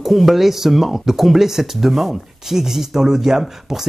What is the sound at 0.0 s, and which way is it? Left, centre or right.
Speech, centre.